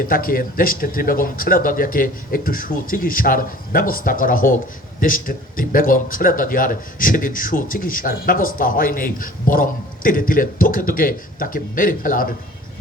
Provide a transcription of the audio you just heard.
তাকে দেশনেত্রী বেগম খালেদা জিয়াকে একটু সুচিকিৎসার ব্যবস্থা করা হোক। দেশনেত্রী বেগম খালেদা জিয়ার সেদিন সুচিকিৎসার ব্যবস্থা হয়নি, বরং তিলে তিলে ধুকে ধুকে তাকে মেরে ফেলার।